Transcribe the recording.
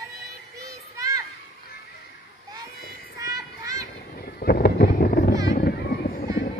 বিশ্রাম। সাবধান।